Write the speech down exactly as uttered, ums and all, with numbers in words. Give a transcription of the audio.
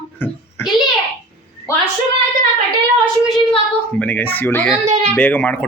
ಇಲ್ಲಿ ವಾಶ್ರೂಮ್ ಐತೆ, ನಾ ಬಟ್ಟೆ ಎಲ್ಲ ವಾಷಿಂಗ್ ಮಿಷಿನ್ ಹಾಕು. ಬನ್ನಿ ಗೈಸ್, ಇವಳಿಗೆ ಬೇಗ ಮಾಡ್ಕೊಟ್ಟು.